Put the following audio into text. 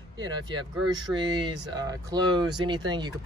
You know, if you have groceries, clothes, anything, you could